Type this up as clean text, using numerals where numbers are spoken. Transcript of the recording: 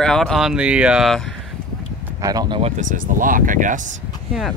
We're out on the, I don't know what this is, the lock, I guess. Yeah,